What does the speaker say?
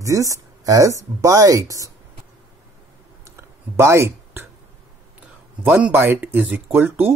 Exist as bytes. Byte. 1 byte is equal to